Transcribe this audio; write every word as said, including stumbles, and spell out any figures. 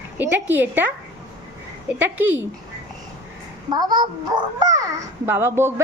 এটা কি? এটা এটা কি? বাবা বাবা। বাবা বকবে।